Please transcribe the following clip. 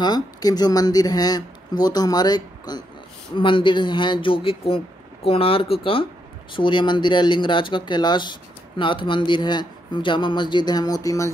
कि जो मंदिर हैं वो तो हमारे मंदिर हैं जो कि कोणार्क का सूर्य मंदिर है, लिंगराज का कैलाश नाथ मंदिर है, जामा मस्जिद है, मोती